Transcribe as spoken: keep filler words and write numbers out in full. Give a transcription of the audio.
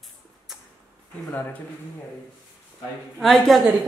नहीं बना रहे, चलिए नहीं आ रही। आई क्या करी?